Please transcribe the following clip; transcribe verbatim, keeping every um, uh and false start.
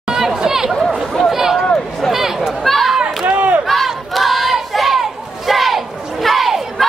Shake, shake, hey, rock, rock, shake, shake, hey.